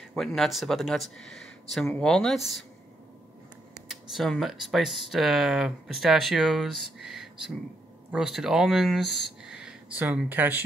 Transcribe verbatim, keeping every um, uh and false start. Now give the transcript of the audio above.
Went nuts about the nuts. Some walnuts, some spiced uh, pistachios, some roasted almonds, some cashews.